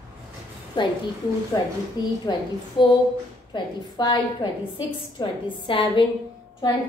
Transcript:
22, 23, 24, 25, 26, 27, 20.